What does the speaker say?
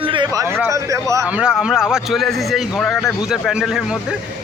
আমরা আবার চলে এসেছি এই ঘোড়াঘাটায় ভূতের প্যান্ডেলের মধ্যে।